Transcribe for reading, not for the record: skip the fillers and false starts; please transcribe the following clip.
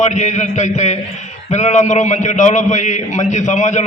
చేసినట్టయితే పిల్లలందరూ మంచిగా డెవలప్ అయ్యి మంచి సమాజంలో.